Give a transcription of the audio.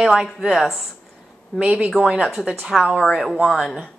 Like this, maybe going up to the tower at 1.